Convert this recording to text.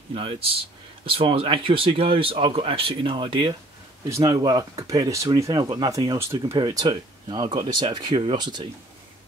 You know, it's as far as accuracy goes, I've got absolutely no idea. There's no way I can compare this to anything. I've got nothing else to compare it to. You know, I got this out of curiosity.